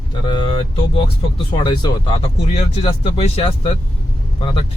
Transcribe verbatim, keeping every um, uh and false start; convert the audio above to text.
तर अं, तो बॉक्स फक्त सोडायचा होता. आता कुरिअरचे जास्त पैसे असतात, पण आता.